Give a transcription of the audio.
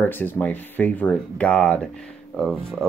Is my favorite god of